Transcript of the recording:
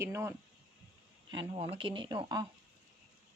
กินนู่น หันหัวมากินนี่ลูกเอ้า